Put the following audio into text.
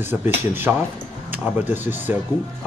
Ist ein bisschen scharf, aber das ist sehr gut.